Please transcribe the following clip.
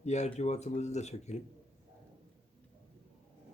Diğer cıvatamızı da sökelim.